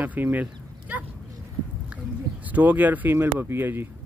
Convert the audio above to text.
Female stock यार, female puppy है जी।